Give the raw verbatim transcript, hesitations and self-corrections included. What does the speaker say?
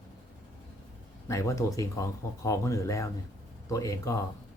ในวัตถุสิ่งของของคนอื่นแล้วเนี่ย ตัวเองก็